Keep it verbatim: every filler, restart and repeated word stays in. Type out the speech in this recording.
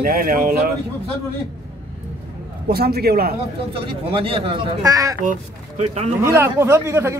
न्याय न्याउला। कोसाम चाहिँ केउला। मिला कोसा बिगा।